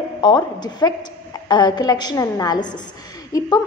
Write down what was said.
Or defect collection and analysis. ഇപ്പം.